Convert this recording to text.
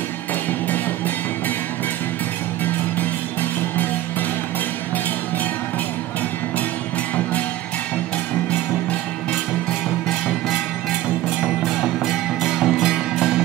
(no speech)